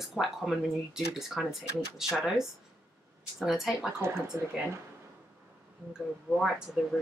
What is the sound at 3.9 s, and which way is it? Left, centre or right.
Speech, right.